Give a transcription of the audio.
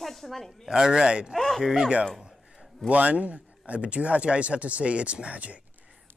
Catch the money. All right, here we go. One, but you guys have to say it's magic.